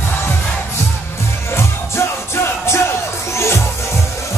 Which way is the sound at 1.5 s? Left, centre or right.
Left.